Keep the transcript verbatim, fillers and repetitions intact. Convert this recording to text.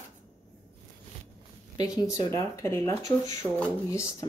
Baking soda ከሌላችሁ እርሾ yeast።